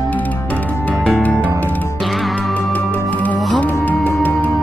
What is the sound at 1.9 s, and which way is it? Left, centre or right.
Music, centre.